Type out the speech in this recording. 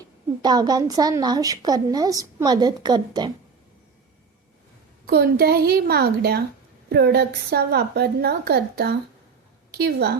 डागांचा नाश करण्यास मदत करते. कोणत्याही महागड्या प्रोडक्ट्सचा वापर न करता किंवा.